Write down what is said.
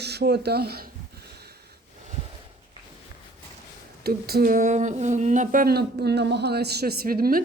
Що там? Тут, напевно, намагалась щось відмити.